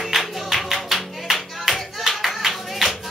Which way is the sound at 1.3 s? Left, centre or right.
Centre.